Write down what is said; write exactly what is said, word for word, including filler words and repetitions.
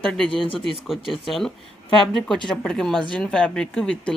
Designs తీసుకొచ్చేసాను. Fabric వచ్చేటప్పటికి muslin fabric with.